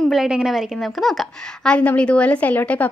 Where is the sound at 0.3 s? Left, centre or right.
Centre.